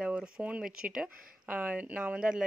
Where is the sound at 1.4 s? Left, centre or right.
Right.